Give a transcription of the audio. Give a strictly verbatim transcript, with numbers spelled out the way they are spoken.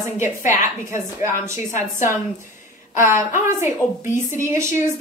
Get fat because um, she's had some, uh, I wanna say obesity issues.